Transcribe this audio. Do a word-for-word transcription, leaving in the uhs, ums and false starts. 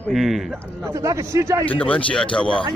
Tunda ban ce 'yata ba.